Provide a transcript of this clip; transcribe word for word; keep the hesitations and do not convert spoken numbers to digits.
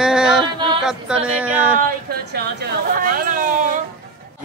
よかったね。一颗球就有了。